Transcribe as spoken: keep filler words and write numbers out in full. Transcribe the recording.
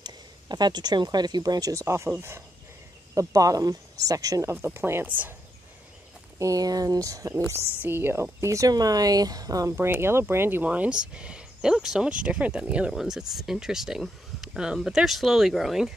I've had to trim quite a few branches off of the bottom section of the plants. And let me see. Oh, these are my um, brand, yellow brandywines. They look so much different than the other ones. It's interesting. Um, but they're slowly growing.